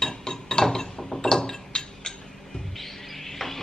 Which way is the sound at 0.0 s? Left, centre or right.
Left.